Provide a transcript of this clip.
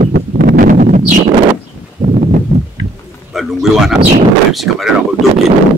Balongwe wana, bayebisi camarade yango toke.